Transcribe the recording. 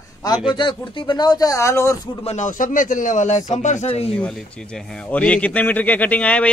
आपको चाहे कुर्ती बनाओ चाहे all over suit बनाओ, सब में चलने वाला है, कंपलसरी वाली चीजें हैं। और ये कितने मीटर के कटिंग आए भैया?